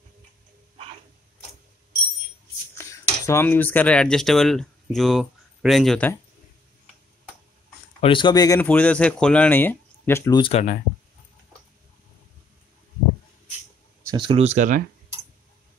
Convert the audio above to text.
सो हम यूज़ कर रहे हैं एडजस्टेबल जो रेंज होता है, और इसको भी अगेन पूरी तरह से खोलना नहीं है, जस्ट लूज करना है। सो इसको लूज कर रहे हैं।